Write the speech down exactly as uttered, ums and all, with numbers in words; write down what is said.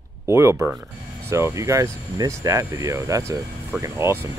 oil burner. So if you guys missed that video, that's a freaking awesome